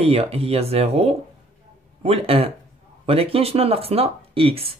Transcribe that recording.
هي 0 وال 1، ولكن شنو ناقصنا؟ X.